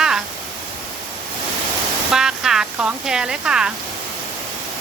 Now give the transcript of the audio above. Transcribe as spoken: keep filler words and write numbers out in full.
ปลาขาดของแท้เลยค่ะ